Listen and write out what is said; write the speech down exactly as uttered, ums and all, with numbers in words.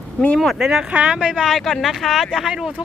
มีหมดเลยนะคะ bye bye ก่อนนะคะ จะให้ดูทุก